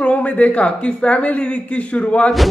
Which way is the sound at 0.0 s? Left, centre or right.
Left.